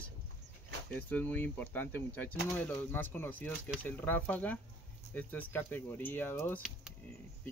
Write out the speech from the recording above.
Esto es muy importante, muchachos. Uno de los más conocidos que es el ráfaga. Esta es categoría 2.